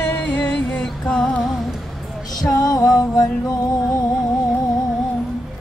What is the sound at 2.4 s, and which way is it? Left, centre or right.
Music, left.